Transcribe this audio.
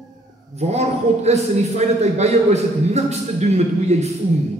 Waar God is en die feit dat hy by jou is, het niks te doen met hoe jy voel nie.